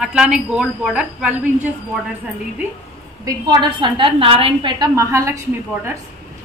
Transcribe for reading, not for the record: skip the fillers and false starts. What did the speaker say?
అట్లానే gold border, 12 inches borders అండి. ఇవి బిగ్ బార్డర్స్ అంటారు, నారాయణపేట మహాలక్ష్మి బార్డర్స్.